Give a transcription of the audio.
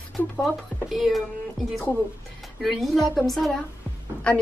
Tout propre et il est trop beau. Le lilas comme ça là. Ah mais